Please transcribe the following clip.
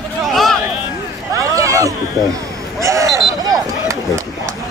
Thank you, sir.